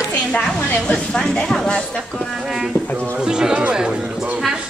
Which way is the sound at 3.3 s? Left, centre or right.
Centre.